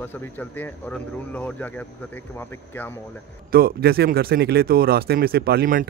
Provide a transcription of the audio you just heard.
बस अभी चलते हैं और अंदरून लाहौर जाके आपको बताते हैं कि वहाँ पे क्या माहौल है। तो जैसे हम घर से निकले तो रास्ते में से पार्लियामेंट।